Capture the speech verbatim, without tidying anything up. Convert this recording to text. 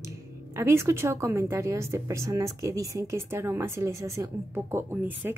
Había escuchado comentarios de personas que dicen que este aroma se les hace un poco unisex.